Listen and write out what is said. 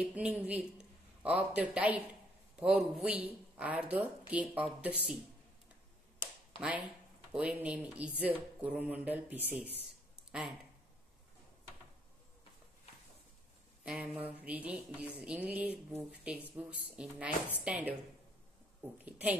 Evening with of the tide, for we are the king of the sea. My poem name is Coromandel Pieces, and I am reading is English book textbooks in 9th standard. Okay, thank you.